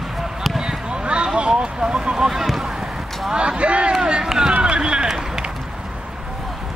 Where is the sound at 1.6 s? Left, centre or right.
Right.